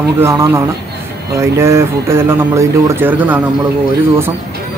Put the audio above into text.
നമുക്ക് കാണാവുന്നതാണ്. അതിന്റെ ഫുട്ടേജെല്ലാം നമ്മൾ ഇതിന്റെ കൂടെ ചേർക്കുന്നതാണ്. നമ്മളിപ്പോൾ ഒരു ദിവസം.